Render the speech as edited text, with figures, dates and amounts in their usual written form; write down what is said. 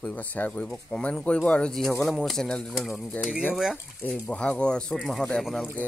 কৰিব, শ্বেয়াৰ কৰিব, কমেণ্ট কৰিব। আৰু যিসকলে মোৰ চেনেলটো নতুনকৈ আহিছে, এই বহাগৰ চ'ত মাহতে আপোনালোকে।